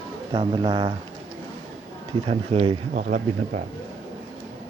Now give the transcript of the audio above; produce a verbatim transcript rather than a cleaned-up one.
ตามเวลา ที่ท่านเคยออกรับบิณฑบาต